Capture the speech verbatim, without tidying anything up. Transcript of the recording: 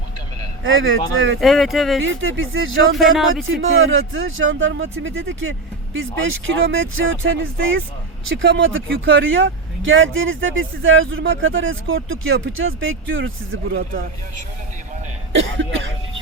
Evet, evet. Evet evet. Bir de bizi jandarma Fena bir timi tipi. aradı. Jandarma timi dedi ki biz beş kilometre ötenizdeyiz. Çıkamadık yukarıya. Geldiğinizde biz size Erzurum'a kadar eskortluk yapacağız. Bekliyoruz sizi burada.